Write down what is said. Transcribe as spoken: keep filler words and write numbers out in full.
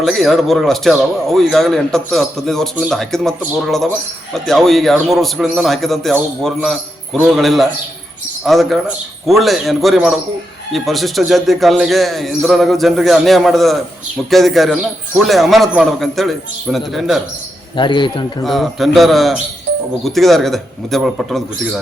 ಎರಡು ಬೋರ್ಗಳು ಅಷ್ಟೇ ಅದಾವೆ. ಅವು ಈಗಾಗಲೇ ಎಂಟತ್ತು ಹತ್ತು ಹದಿನೈದು ವರ್ಷಗಳಿಂದ ಹಾಕಿದ ಮತ್ತು ಬೋರ್ಗಳದಾವ. ಮತ್ತು ಯಾವ ಈಗ ಎರಡು ಮೂರು ವರ್ಷಗಳಿಂದ ಹಾಕಿದಂಥ ಯಾವ ಬೋರ್ನ ಕುರುಹುಗಳಿಲ್ಲ. ಆದ ಕಾರಣ ಕೂಡಲೇ ಎನ್ಕ್ವೈರಿ ಮಾಡಬೇಕು. ಈ ಪರಿಶಿಷ್ಟ ಜಾತಿ ಕಾಲನಿಗೆ, ಇಂದಿರಾನಗರ ಜನರಿಗೆ ಅನ್ಯಾಯ ಮಾಡಿದ ಮುಖ್ಯಾಧಿಕಾರಿಯನ್ನು ಕೂಡಲೇ ಅಮಾನತು ಮಾಡ್ಬೇಕಂತೇಳಿ ವಿನಂತಿ. ಟೆಂಡರ್ ಯಾರಿಗೆ ಐತೆ ಅಂತ? ಟೆಂಡರ್ ಒಬ್ಬ ಗುತ್ತಿಗೆದಾರರಿಗೆ ಅದೇ, ಮುದ್ದೇಬಿಹಾಳ ಪಟ್ಟಣದ ಗುತ್ತಿಗೆದಾರ.